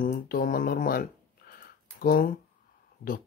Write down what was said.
Un toma normal con dos.